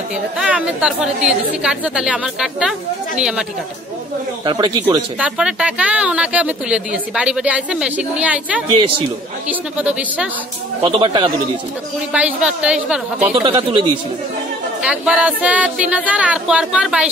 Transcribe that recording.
হবে। তাই আমি তারপরে দিয়ে দিছি কার্ড, যে তাহলে আমার কার্ডটা নিয়ে মাটি কাটা। তারপরে কি করেছে? তারপরে টাকা ওনাকে আমি তুলে দিয়েছি। বাড়ি বাড়ি আইছে, মেশিন নিয়ে আইছে। কে এসেছিল? কৃষ্ণপদ বিশ্বাস। কতবার টাকা তুলে দিয়েছে? 20-22 বার 23 বার হবে। কত টাকা তুলে দিয়েছিল? একবার আছে 3000, আর পর পর 22।